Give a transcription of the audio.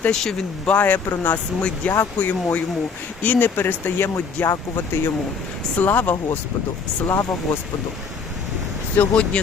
Те, що Він дбає про нас, ми дякуємо Йому і не перестаємо дякувати Йому. Слава Господу! Слава Господу! Сьогодні.